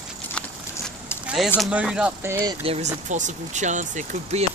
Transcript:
There's a moon up there. There is a possible chance there could be a